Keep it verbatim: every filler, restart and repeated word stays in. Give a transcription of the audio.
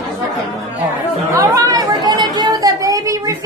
All right, we're gonna do the baby.